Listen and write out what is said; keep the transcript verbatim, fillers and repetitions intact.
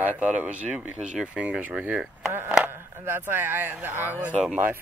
I thought it was you because your fingers were here. Uh-uh. And that's why I, I was. So my.